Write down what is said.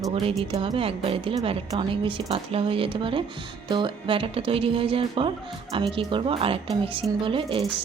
করেই দিতে হবে, একবারে দিলে ব্যাটারটা অনেক বেশি পাতলা হয়ে যেতে পারে। তো ব্যাটারটা তৈরি হয়ে যাওয়ার পর আমি কি করব, আর একটা মিক্সিং বলে।